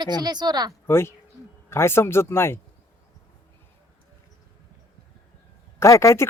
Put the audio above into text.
सोरा. होय, काय समजत नाही. काय काय ते.